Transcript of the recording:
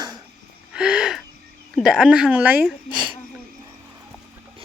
Da ana hanglay.